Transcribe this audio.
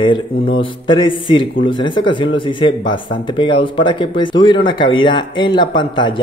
Unos tres círculos. En esta ocasión los hice bastante pegados para que pues tuviera una cabida en la pantalla.